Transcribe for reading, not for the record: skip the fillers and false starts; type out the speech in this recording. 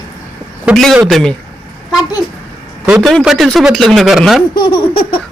कुठली गौतमी? पाटील. गौतमी पाटील सोबत लग्न करणार?